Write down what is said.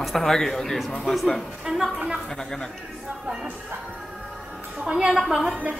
Masta lagi, oke, semua masta. Enak, enak. Enak, enak. Enak banget. Pokoknya enak banget deh.